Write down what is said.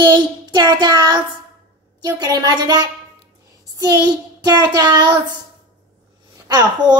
Sea turtles! You can imagine that? Sea turtles! A whole